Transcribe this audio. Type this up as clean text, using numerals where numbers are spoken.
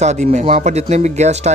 शादी में। वहाँ पर जितने भी गेस्ट आए।